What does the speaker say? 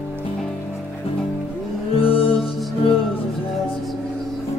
Rows and rows of houses.